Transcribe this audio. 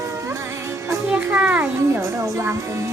โอเคค่ะงั้นเดี๋ยวเราวางตรงนี้